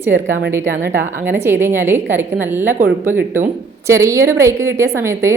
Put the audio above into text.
ചേർക്കാൻ വേണ്ടിയിട്ടാണ് കേട്ടോ. അങ്ങനെ ചെയ്ത് കഴിഞ്ഞാൽ കറിക്ക് നല്ല കൊഴുപ്പ് കിട്ടും. ചെറിയൊരു ബ്രേക്ക് കിട്ടിയ സമയത്ത്